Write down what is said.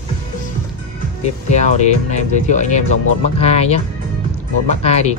Tiếp theo thì hôm nay em giới thiệu anh em dòng 1 Mark 2 nhé. 1 Mark 2 thì